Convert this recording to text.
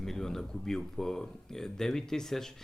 Мільйона кубів по 9 тисяч.